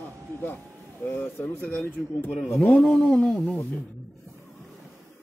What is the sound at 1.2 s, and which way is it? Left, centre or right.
Speech, left.